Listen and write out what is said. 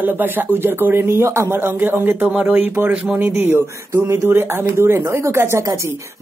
ভালোবাসা উজাড় করে নিও, আমার অঙ্গে অঙ্গে তোমার ওই পরশমণি দিও। তুমি দূরে আমি দূরে নই গো কাছাকাছি।